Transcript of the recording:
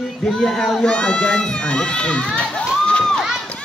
Villa Elio against Alex Reed.